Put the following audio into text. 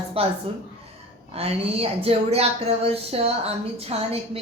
आजपासून आणि जेवढे 11 वर्ष आम्ही छान एकमेक.